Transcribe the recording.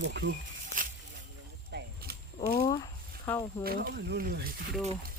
โอ้ เข้าหู ดู